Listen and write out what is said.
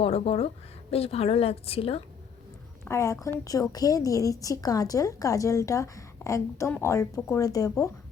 বড় বড়, বেশ ভালো লাগছিল। আর এখন চোখে দিয়ে দিচ্ছি কাজল। কাজলটা একদম অল্প করে দেব।